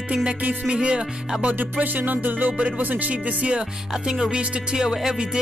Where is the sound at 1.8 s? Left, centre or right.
Right.